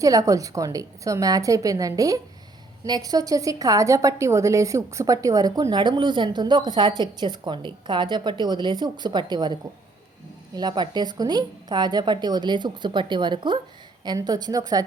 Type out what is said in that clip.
ఇలా కొలుచుకోండి. So match అయిపోయిందండి. Next వచ్చేసి కాజా పట్టి వదిలేసి ఉక్సు పట్టి వరకు నడుము లూజ్ ఎంత ఉందో ఒకసారి చెక్ చేసుకోండి. కాజా పట్టి వదిలేసి ఉక్సు పట్టి వరకు ఇలా పట్టేసుకుని కాజా పట్టి వదిలేసి ఉక్సు పట్టి వరకు ఎంత వచ్చిందో ఒకసారి.